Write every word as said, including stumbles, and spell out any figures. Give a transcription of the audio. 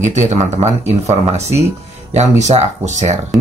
Gitu ya teman-teman, informasi yang bisa aku share.